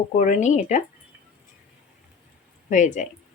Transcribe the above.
উপকরণেই এটা হয়ে যায়।